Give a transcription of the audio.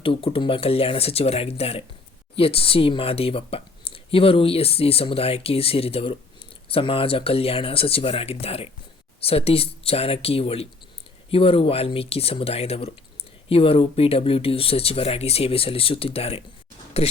ಮತ್ತು ಕುಟುಂಬ ಕಲ್ಯಾಣ ಸಚಿವರಾಗಿದ್ದಾರೆ. ಎಚ್.ಸಿ. ಮಹದೇವಪ್ಪ ಇವರು SC ಸಮುದಾಯಕ್ಕೆ ಸೇರಿದವರು, ಸಮಾಜ ಕಲ್ಯಾಣ ಸಚಿವರಾಗಿದ್ದಾರೆ. ಸತೀಶ್ ಜಾರಕಿಹೊಳಿ ಇವರು ವಾಲ್ಮೀಕಿ ಸಮುದಾಯದವರು. ಇವರು PWD ಸಚಿವರಾಗಿ ಸೇವೆ ಸಲ್ಲಿಸುತ್ತಿದ್ದಾರೆ.